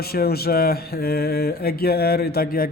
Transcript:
Się, że EGR, tak jak